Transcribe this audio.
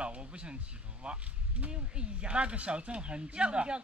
我不想洗头发。你哎呀，那个小镇很近的。